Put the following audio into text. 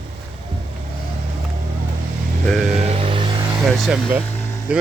Perşembe. Değil mi?